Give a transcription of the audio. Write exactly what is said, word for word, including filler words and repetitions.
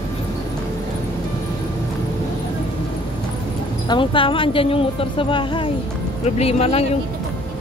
Tamang-tama, andyan yung motor sa bahay. Problema lang yung...